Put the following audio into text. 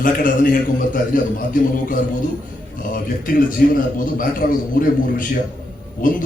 ಎಲ್ಲ ಕಡೆ ಅದನ್ನೇ ಹೇಳ್ಕೊಂಡ್ ಬರ್ತಾ ಇದ್ದೀನಿ. ಅದು ಮಾಧ್ಯಮ ಲೋಕ ಇರ್ಬೋದು, ವ್ಯಕ್ತಿಗಳ ಜೀವನ ಇರ್ಬೋದು, ಮ್ಯಾಟರ್ ಆಗೋದು ಮೂರೇ ಮೂರು ವಿಷಯ. ಒಂದು.